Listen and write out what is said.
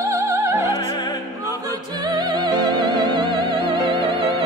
Men of the day.